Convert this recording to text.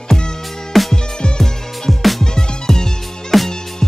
(no speech)